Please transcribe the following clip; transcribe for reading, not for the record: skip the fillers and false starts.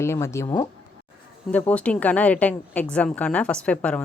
மதியமும். இந்த போஸ்டிங்க்கான return எக்ஸாமுக்கான first paper.